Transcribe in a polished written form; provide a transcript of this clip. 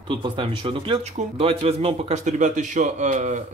Тут поставим еще одну клеточку. Давайте возьмем пока что, ребята, еще